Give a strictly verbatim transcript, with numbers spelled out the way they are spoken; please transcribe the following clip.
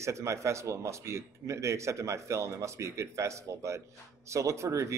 Accepted my festival, it must be, they accepted my film, it must be a good festival. But so look for the review.